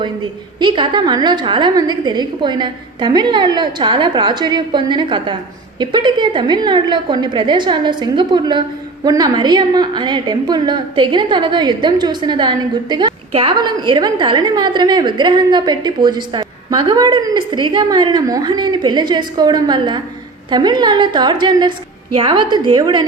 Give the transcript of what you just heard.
పోయింది. ఈ కథ మనలో చాలా మందికి తెలియకపోయినా తమిళనాడులో చాలా ప్రాచుర్యం పొందిన కథ. ఇప్పటికే తమిళనాడులో కొన్ని ప్రదేశాల్లో, సింగపూర్లో ఉన్న మరియమ్మ అనే టెంపుల్లో తెగిన తలతో యుద్ధం చూసిన దాన్ని గుర్తుగా కేవలం ఇరవన్ తలని మాత్రమే విగ్రహంగా పెట్టి పూజిస్తారు. మగవాడి నుండి స్త్రీగా మారిన మోహినిని పెళ్లి చేసుకోవడం వల్ల తమిళనాడులో థర్డ్ జెండర్స్ యావత్తు దేవుడని.